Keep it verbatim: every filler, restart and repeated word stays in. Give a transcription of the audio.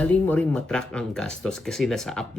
Madali mo rin matrack ang gastos kasi nasa app.